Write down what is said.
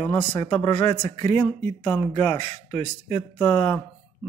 У нас отображается крен и тангаж. То есть это